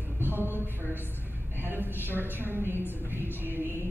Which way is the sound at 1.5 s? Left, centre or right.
Right.